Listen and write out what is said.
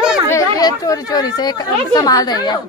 ये चोरी चोरी से संभाल रही है।